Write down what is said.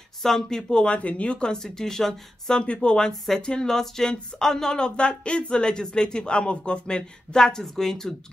Some people want a new constitution. Some people want certain laws changed. And all of that is the legislative arm of government that is going to